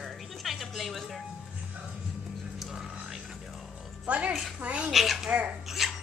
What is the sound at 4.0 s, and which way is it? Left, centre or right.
Music, right.